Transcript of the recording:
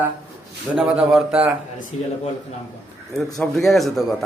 ধনিয়া পাতা ভর্তা, সব ঢুকে গেছে তো কথা।